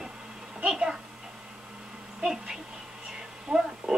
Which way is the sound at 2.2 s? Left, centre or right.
Centre.